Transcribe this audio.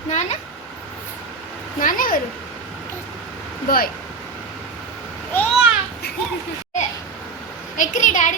నాన్న, నాన్నెవరు? Bye. ఎక్రి daddy.